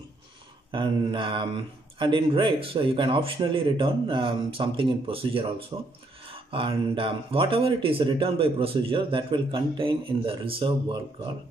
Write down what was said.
And in Rexx, you can optionally return something in procedure also. And whatever it is returned by procedure, that will contain in the reserve word called.